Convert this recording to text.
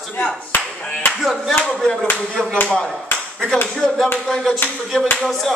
To me. You'll never be able to forgive nobody because you'll never think that you've forgiven yourself.